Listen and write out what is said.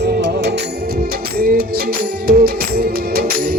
వేచి.